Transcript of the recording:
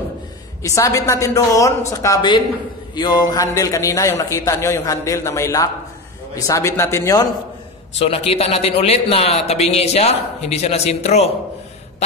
Isabit natin doon sa cabin yung handle kanina, yung nakita nyo, yung handle na may lock. Isabit natin yon. So nakita natin ulit na tabingi siya, hindi siya na sentro.